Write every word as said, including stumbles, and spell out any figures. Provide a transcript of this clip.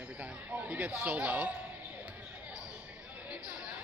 Every time. He gets so low.